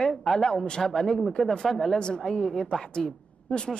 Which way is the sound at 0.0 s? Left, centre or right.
Centre.